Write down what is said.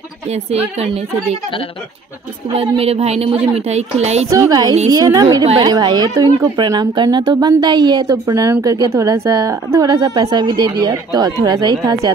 ऐसे करने से देखकर। उसके बाद मेरे भाई ने मुझे मिठाई खिलाई थी, वो सो गाइस ये ना नहीं शूट हो पाया। मेरे बड़े भाई है, तो इनको प्रणाम करना तो बनता ही है। तो प्रणाम करके थोड़ा सा पैसा भी दे दिया, तो थोड़ा सा ही था।